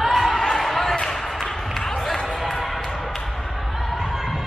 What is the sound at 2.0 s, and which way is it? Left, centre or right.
Music, centre.